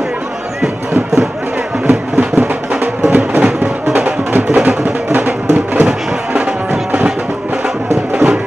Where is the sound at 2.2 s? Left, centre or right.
Right.